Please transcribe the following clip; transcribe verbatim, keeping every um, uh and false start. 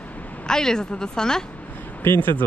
A ile za to dostanę? pięćset złotych.